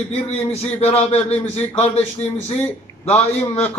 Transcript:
Birliğimizi, beraberliğimizi, kardeşliğimizi daim ve